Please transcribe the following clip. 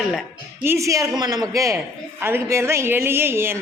இல்லை, ஈஸியாக இருக்குமா நமக்கு? அதுக்கு பேர் தான் எளிய இயந்திரம்.